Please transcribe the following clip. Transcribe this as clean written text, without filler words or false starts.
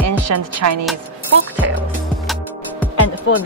Ancient Chinese folk tales. And for